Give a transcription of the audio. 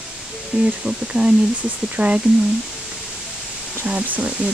Beautiful begonia. This is the Dragonwing, which I absolutely